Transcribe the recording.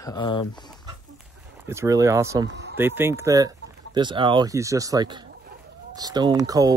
It's really awesome. They think that this owl, he's just like stone cold.